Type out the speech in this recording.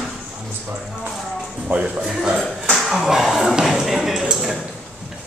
I'm the Spartan. Oh, you're Spartan. All right.